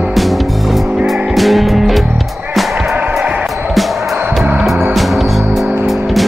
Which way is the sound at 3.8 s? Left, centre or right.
Centre.